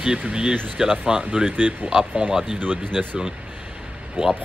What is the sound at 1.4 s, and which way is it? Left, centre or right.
Speech, right.